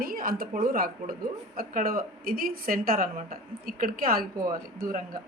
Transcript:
అంత పొడవు రాకూడదు. అక్కడ ఇది సెంటర్ అనమాట. ఇక్కడికి ఆగిపోవాలి దూరంగా.